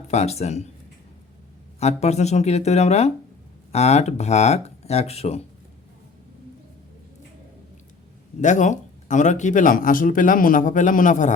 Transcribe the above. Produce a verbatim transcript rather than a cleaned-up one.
Percent. আট percent সমান কী লিখতে পারি আমরা? আট ভাগ একশো। দেখো, আমরা কি পেলাম? আসল পেলাম, মুনাফা পেলাম, মুনাফার।